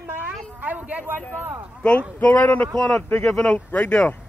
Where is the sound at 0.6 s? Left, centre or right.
Right.